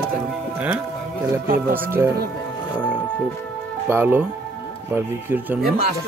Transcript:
হ্যাঁ, তেলাপিয়া মাছটা খুব ভালো বারবিকিউর জন্য।